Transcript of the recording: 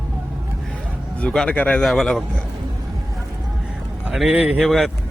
जुगाड करायचा आहे आम्हाला फक्त. आणि हे बघा.